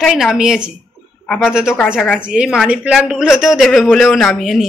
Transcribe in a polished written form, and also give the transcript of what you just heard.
নামিয়েছি আপাতত কাছাকাছি। এই মানি প্লান্টগুলোতেও দেবে বলেও নামিয়ে নিয়ে।